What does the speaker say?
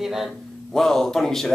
The event? Well, funny you should